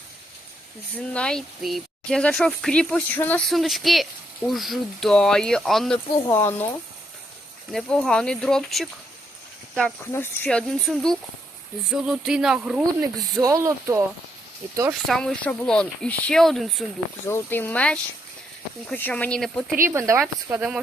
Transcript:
Знайти. Я зайшов в кріпость, що на сундучки ожидає, а непогано. Непоганий дропчик. Так, у нас ще один сундук. Золотий нагрудник, золото. І той ж самий шаблон. І ще один сундук. Золотий меч. Він хоча мені не потрібен. Давайте складемо.